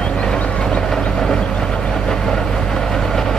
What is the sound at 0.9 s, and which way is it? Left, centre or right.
Vehicle, centre.